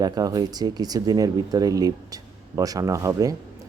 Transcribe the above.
রাখা হয়েছে। কিছুদিনের ভিতরে লিফট বসানো হবে।